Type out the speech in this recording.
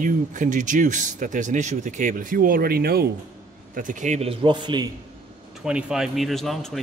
You can deduce that there's an issue with the cable. If you already know that the cable is roughly 25 meters long,